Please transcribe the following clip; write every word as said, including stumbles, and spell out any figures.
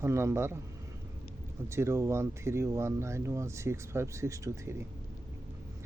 Phone number zero one three one nine one six five six two three.